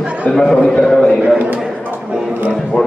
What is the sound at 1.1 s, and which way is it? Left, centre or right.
Speech, centre.